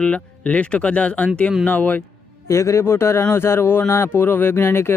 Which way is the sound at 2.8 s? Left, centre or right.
Left.